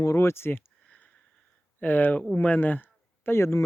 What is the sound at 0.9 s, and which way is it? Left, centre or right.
Sniff, left.